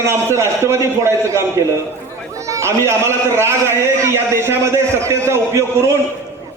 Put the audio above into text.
आमचं राष्ट्रवादी फोडायचं काम केलं. आम्हाला तर राग आहे की या देशामध्ये सत्तेचा उपयोग करून.